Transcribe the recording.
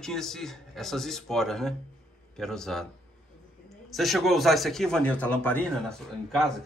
Tinha essas esporas, né? Que era usado. Você chegou a usar isso aqui, Vanilta, lamparina, em casa?